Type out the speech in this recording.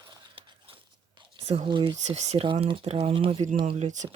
Загоюються всі рани, травми, відновлюються.